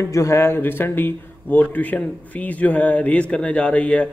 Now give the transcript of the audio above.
जो है रिसेंटली वो ट्यूशन फीस जो है रेज़ करने जा रही है।